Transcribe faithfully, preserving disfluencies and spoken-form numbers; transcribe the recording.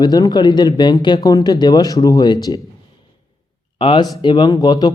আবেদনকারীদের bank অ্যাকাউন্টে দেওয়া শুরু হয়েছে। আজ এবং গত।